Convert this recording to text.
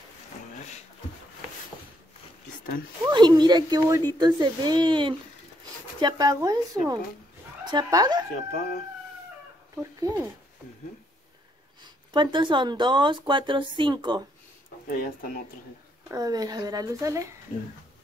A ver. Aquí están. Uy, mira qué bonito se ven. ¿Se apagó eso? ¿Se apaga? Se apaga. ¿Por qué? ¿Cuántos son? 2, 4, 5. Ya están otros. A ver, alúzale.